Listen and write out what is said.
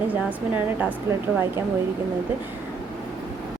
ജാസ്മിനാണ് task letter വായിക്കാൻ പോയിരിക്കുന്നത്.